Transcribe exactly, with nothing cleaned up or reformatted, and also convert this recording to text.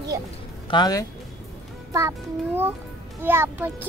कहाँ गए? बापू या।